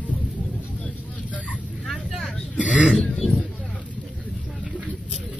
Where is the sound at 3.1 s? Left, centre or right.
Centre.